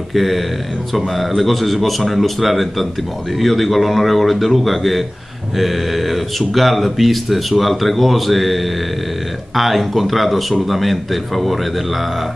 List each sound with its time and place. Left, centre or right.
0.1 s speech: centre